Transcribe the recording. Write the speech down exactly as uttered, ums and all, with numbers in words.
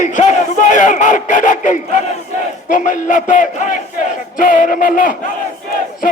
শেখ ভাইয়ের মার্কাটা কি? কুমিল্লাতে জয়ের মালা।